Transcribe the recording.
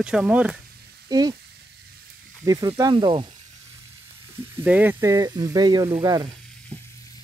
Mucho amor y disfrutando de este bello lugar.